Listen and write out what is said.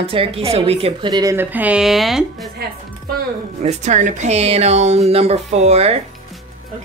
Turkey so we can put it in the pan. Let's have some fun. Let's turn the pan on number 4.